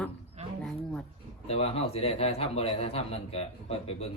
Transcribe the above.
หลายงวด แต่ว่าเฮาสิได้ถ่ายทำบ่ได้ถ่ายทำนั่นก็ค่อยไปเบิ่ง